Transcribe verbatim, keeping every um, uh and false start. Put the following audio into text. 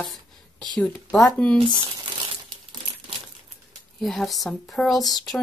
Cute buttons. You have some pearl string.